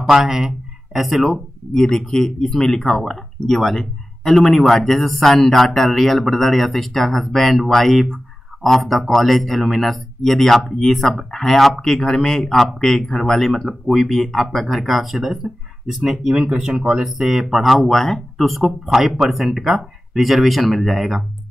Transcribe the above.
पापा हैं, ऐसे लोग, ये देखिए इसमें लिखा हुआ है ये वाले एलुमनी वार्ड, जैसे सन, daughter, real brother या sister, husband, wife of the college alumnus. यदि आप ये सब हैं आपके घर में, आपके घर वाले मतलब कोई भी आपका घर का सदस्य जिसने Ewing Christian college से पढ़ा हुआ है तो उसको 5% का रिजर्वेशन मिल जाएगा।